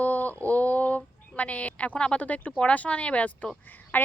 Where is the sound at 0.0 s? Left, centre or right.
Left.